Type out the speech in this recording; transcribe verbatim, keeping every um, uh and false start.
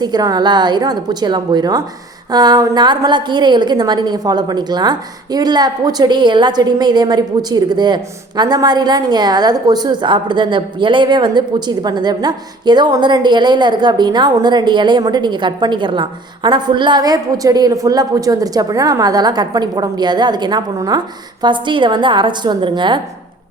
சீக்கிரம் நல்லா ஆயிரும், அந்த பூச்சியெல்லாம் போயிடும். நார்மலாக கீரைகளுக்கு இந்த மாதிரி நீங்கள் ஃபாலோ பண்ணிக்கலாம். இல்லை பூச்செடி எல்லா செடியுமே இதே மாதிரி பூச்சி இருக்குது அந்த மாதிரிலாம் நீங்கள், அதாவது கொசு சாப்பிடுது, அந்த இலையவே வந்து பூச்சி இது பண்ணுது அப்படின்னா, ஏதோ ஒன்று ரெண்டு இலையில இருக்குது அப்படின்னா ஒன்று ரெண்டு இலையை மட்டும் நீங்கள் கட் பண்ணிக்கிறலாம். ஆனால் ஃபுல்லாகவே பூச்செடியில் ஃபுல்லாக பூச்சி வந்துருச்சு அப்படின்னா நம்ம அதெல்லாம் கட் பண்ணி போட முடியாது. அதுக்கு என்ன பண்ணணும்னா ஃபஸ்ட்டு இதை வந்து அரைச்சிட்டு வந்துருங்க.